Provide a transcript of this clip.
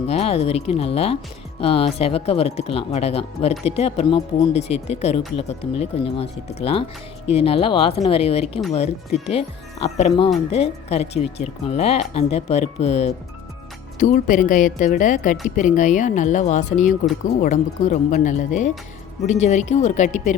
அது வரைக்கும் நல்லா செவக்க வறுத்துக்கலாம். வடகம் வறுத்துட்டு அப்புறமா பூண்டு சேர்த்து கருவேப்பிலை கொத்தமல்லி கொஞ்சமாக சேர்த்துக்கலாம். இது நல்லா வாசனை வரைய வரைக்கும் வறுத்துட்டு அப்புறமா வந்து கரைச்சி வச்சுருக்கோம்ல அந்த பருப்பு. தூள் பெருங்காயத்தை விட கட்டி பெருங்காயம் நல்லா வாசனையும் கொடுக்கும், உடம்புக்கும் ரொம்ப நல்லது. முடிஞ்ச வரைக்கும் ஒரு கட்டி.